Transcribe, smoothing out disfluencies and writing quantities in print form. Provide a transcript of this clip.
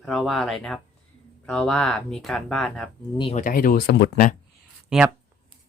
เพราะว่าอะไรนะครับ เพราะว่ามีการบ้านนะครับ นี่ผมจะให้ดูสมุดนะ นี่ครับ